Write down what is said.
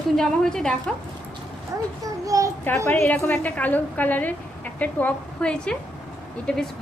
নতুন জামা হয়েছে দেখো। তারপরে এরকম একটা কালো কালারের একটা টপ হয়েছে, এটা বেশ।